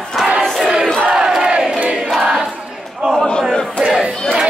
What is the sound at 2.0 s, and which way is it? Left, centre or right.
Choir, centre.